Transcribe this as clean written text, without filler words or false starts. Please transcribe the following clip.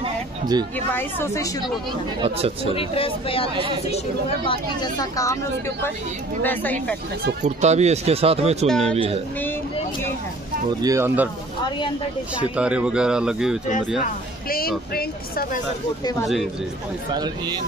जी। ये 2200 से शुरू होता है। अच्छा। पूरी ड्रेस 4200 से शुरू है, बाकी जैसा काम है उसके ऊपर वैसा ही इफेक्ट है। तो कुर्ता भी है इसके साथ में, चुन्नी भी है। ये है। और ये अंदर और ये अंदर सितारे वगैरह लगे हुए चुनरिया, प्लेन प्रिंट सब ऐसा गोटे वाले। जी जी जी।